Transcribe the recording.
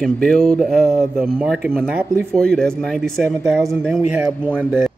Can build the market monopoly for you. That's 97,000. Then we have one that